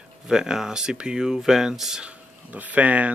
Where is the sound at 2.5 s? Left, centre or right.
Right.